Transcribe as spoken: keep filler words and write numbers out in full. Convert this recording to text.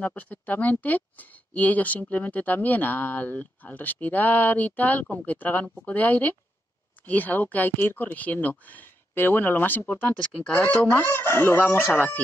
Perfectamente y ellos simplemente también al, al respirar y tal, como que tragan un poco de aire, y es algo que hay que ir corrigiendo. Pero bueno, lo más importante es que en cada toma lo vamos a vaciar.